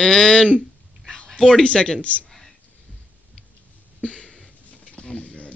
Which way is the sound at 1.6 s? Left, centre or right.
Left.